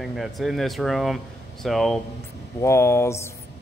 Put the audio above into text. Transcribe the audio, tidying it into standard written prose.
That's in this room. So walls,